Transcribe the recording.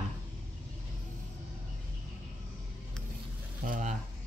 Là.